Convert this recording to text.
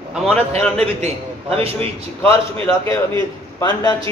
امانت خیانت نبیتیں۔ ہمیں شمی کار شمی علاقے ہمیں پنڈاں چیز۔